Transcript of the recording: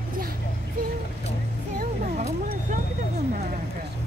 Ja, veel, veel. Waarom moet ik een filmpje ervan maken?